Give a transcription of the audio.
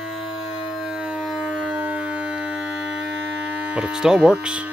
But it still works.